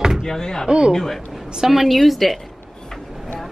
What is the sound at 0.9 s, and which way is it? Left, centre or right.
A man's voice, centre.